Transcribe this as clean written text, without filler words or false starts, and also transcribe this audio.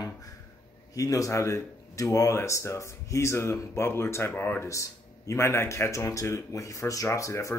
He knows how to do all that stuff. He's a bubbler type of artist. You might not catch on to it when he first drops it. At first.